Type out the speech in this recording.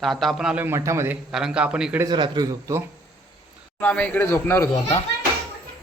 तर आता आपण आलोय मठामध्ये, कारण का आपण इकडेच रात्री झोपतो. आम्ही इकडे झोपणार होतो आता.